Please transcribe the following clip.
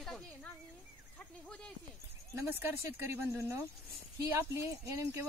नाही, छाटणी होऊ द्यायची. नमस्कार शेतकरी बंधूंनो, ही आपली NMK.